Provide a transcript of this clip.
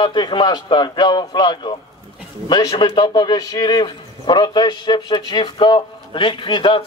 Na tych masztach białą flagą. Myśmy to powiesili w proteście przeciwko likwidacji.